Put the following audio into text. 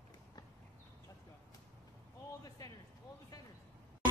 Let's go. All the centers, all the centers.